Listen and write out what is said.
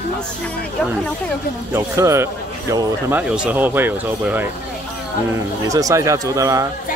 平时有可能会，有可能有课有什么？有时候会，有时候不会。嗯，你是赛夏族的吗？